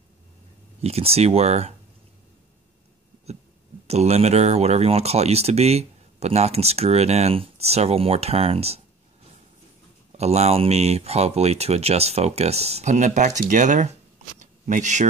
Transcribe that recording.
You can see where the limiter, whatever you want to call it, used to be, but now I can screw it in several more turns, allowing me probably to adjust focus. Putting it back together, make sure.